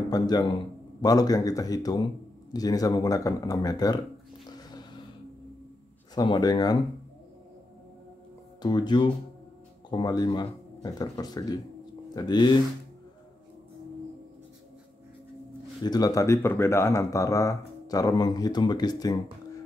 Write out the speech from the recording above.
Panjang balok yang kita hitung, di sini saya menggunakan 6 meter, sama dengan 7,5 meter persegi. Jadi itulah tadi perbedaan antara cara menghitung bekisting